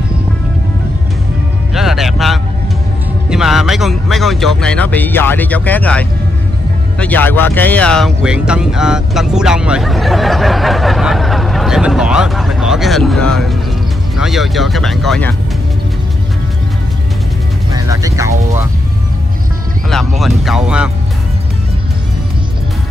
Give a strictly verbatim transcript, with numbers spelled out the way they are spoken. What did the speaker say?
Rất là đẹp ha. Nhưng mà mấy con mấy con chuột này nó bị dòi đi chỗ khác rồi. Nó dòi qua cái uh, huyện Tân uh, Tân Phú Đông rồi. Đó. Để mình bỏ mình bỏ cái hình uh, nó vô cho các bạn coi nha. Này là cái cầu, nó làm mô hình cầu ha.